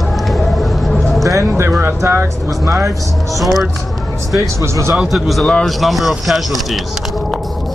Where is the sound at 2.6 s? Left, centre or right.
Right.